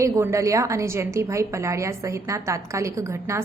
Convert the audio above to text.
ગોંડલિયા અને જયંતિભાઈ પલાડિયા સહિતના તાત્કાલિક ઘટના.